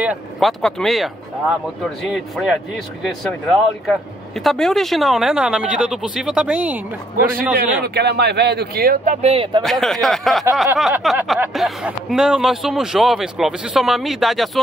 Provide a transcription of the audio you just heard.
446? Ah, motorzinho de freio a disco, direção hidráulica. E tá bem original, né? Na medida do possível, tá bem originalzinho. Considerando que ela é mais velha do que eu, tá bem, tá melhor que eu. Não, nós somos jovens, Clóvis. Se somar a minha idade e a sua,